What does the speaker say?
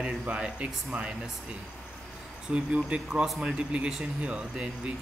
By x minus a. So if you take cross multiplication here, then we